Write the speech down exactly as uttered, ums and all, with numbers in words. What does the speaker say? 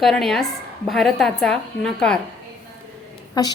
करण्यास भारताचा नकार.